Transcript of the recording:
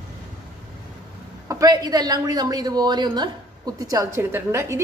അപ്പൊ ഇതെല്ലാം കൂടി നമ്മൾ ഇതുപോലെ ഒന്ന് കുത്തിച്ചതച്ചെടുത്തിട്ടുണ്ട്. ഇത്.